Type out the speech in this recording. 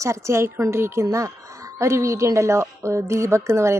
ചർച്ചയായിക്കൊണ്ടിരിക്കുന്ന ഒരു വീഡിയോ ഉണ്ടല്ലോ, ദീപക് എന്ന് പറയുന്ന.